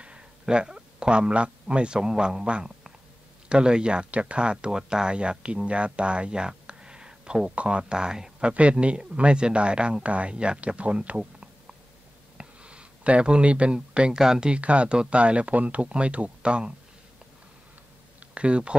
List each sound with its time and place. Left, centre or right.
0.0 s speech: centre
18.3 s speech: centre